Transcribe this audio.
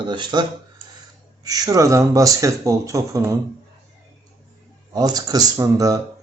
Arkadaşlar, şuradan basketbol topunun alt kısmında.